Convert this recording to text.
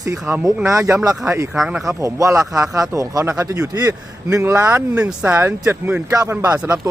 สีขาวมุกนะ ย้ำราคาอีกครั้งนะครับผมว่าราคาค่าตัวของเขานะครับจะอยู่ที่ 1,179,000 บาทสำหรับตัว